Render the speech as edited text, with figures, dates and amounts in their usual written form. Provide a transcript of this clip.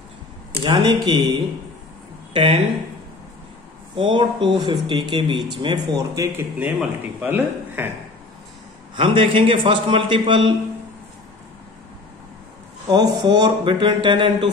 यानी कि 10 और 250 के बीच में 4 के कितने मल्टीपल हैं। हम देखेंगे first multiple of 4 between 10 and 2।